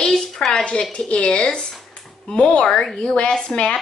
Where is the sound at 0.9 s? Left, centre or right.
Left.